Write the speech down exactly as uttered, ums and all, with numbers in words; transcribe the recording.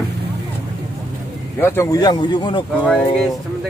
Ya aja guyang-guyu ngono, Pokoke iki sementing.